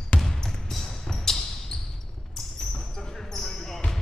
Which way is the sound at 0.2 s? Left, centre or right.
Centre.